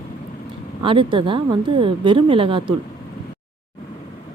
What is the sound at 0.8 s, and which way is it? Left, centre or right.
Speech, right.